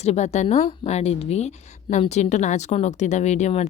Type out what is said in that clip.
ಭಾತನ್ನು ಮಾಡಿದ್ವಿ. ನಮ್ಮ ಚಿಂಟು ನಾಚ್ಕೊಂಡು ಹೋಗ್ತಿದ್ದ ವೀಡಿಯೋ.